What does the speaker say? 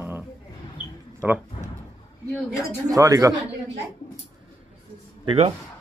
走了，走啊，李哥，李哥。